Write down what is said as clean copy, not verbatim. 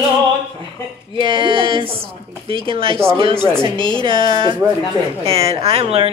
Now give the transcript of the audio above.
Yes, Vegan Life Skills with Tanita. It's ready, too. And I'm learning.